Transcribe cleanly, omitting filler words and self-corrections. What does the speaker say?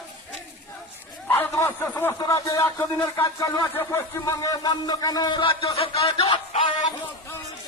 ভারতবর্ষের সমস্ত রাজ্যে 100 দিনের কাজ চালু আছে, পশ্চিমবঙ্গে বন্ধ কেন? রাজ্য সরকার জবাব দাও।